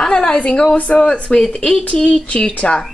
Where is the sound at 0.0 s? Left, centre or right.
Left.